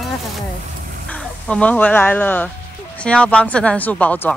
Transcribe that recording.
我们回来了，先要帮圣诞树包装。